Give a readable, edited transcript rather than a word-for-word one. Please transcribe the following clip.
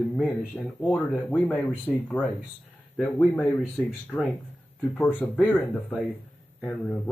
Diminish in order that we may receive grace, that we may receive strength to persevere in the faith and